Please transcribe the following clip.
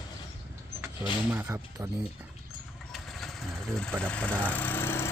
สวยมากๆครับ ตอนนี้ เริ่มประดับประดา